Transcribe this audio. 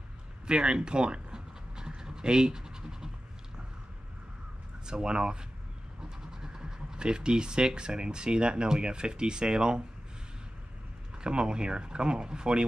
Very important. 8. That's a one-off. 56. I didn't see that. No, we got 57. Come on here. Come on. 41.